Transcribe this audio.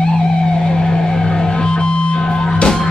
(no speech)